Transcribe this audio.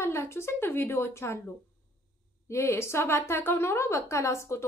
አላችሁ፣ ስንት ቪዲዮዎች አሉ። እሷ ባታውቀው ኖሮ በቃ ላስቁጡ።